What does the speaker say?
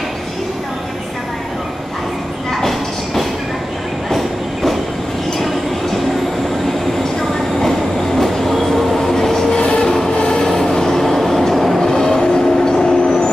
不自由なお客様への大切な道しるべとなっております。黄色い点字ブロックまで立ち止まって荷物をお預かりします。黄色い点字ブロックまで。